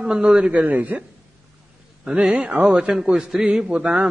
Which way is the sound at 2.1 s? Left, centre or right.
Right.